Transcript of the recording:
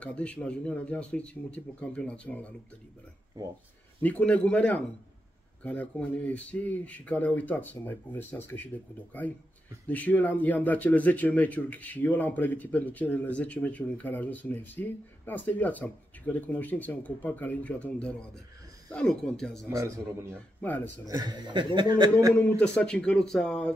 Cadet și la junior, Adrian Stoiți, multiplu campion național la luptă liberă. Wow. Nicu Negumereanu, care acum e în UFC și care a uitat să mai povestească și de Kudokai. Deși eu i-am dat cele 10 meciuri și eu l-am pregătit pentru cele 10 meciuri în care a ajuns în UFC, dar asta e viața. Și că recunoștința e un copac care niciodată nu dă roade. Dar nu contează asta. Mai ales în România. Mai ales în România. Da. Românul mută saci în căruța.